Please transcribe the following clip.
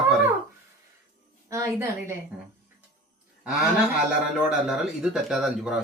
ആ, ഇതാണ് അല്ലേ? ആന അലറലോട് അലറൽ, ഇത് തെറ്റാതെ 5 പ്രാവശ്യം.